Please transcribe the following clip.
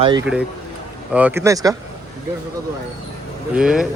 हा इकडे एक. कितना है इसका? 150 का दो आएगा. ये.